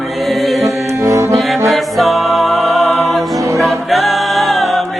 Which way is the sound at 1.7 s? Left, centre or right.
Centre.